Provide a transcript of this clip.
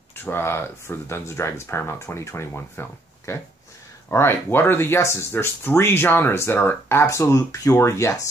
For the Dungeons & Dragons Paramount 2021 film. Okay? All right, what are the yeses? There's three genres that are absolute pure yes.